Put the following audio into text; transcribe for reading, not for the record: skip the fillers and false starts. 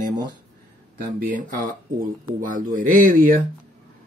Tenemos también a Ubaldo Heredia.